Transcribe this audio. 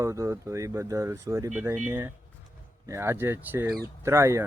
આવતો તો એ બદલ સોરી બધાને. ને આજે છે ઉત્તરાયણ.